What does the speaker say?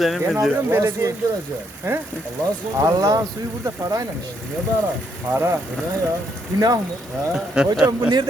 Ben alıyorum belediye. İndirecek. He? Allah'ın suyu. Allah'ın suyu burada parayla işte. Ne para? Para. Ne ya? Günah mı? Ha? Hocam bu nerede?